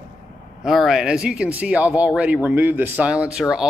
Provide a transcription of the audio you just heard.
All right, as you can see, I've already removed the silencer.